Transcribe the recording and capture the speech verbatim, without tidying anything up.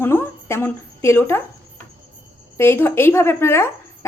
ঘন তেমন তেলোটা। তো এই এইভাবে আপনারা।